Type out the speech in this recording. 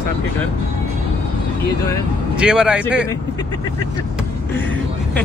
साहब के घर। ये जो है जेवर आए थे।